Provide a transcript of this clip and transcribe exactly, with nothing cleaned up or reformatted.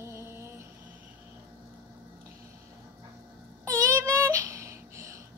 Even.